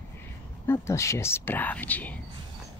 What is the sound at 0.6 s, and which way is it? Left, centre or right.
Speech, centre.